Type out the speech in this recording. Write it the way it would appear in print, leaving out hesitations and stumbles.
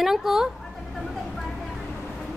Nang ko?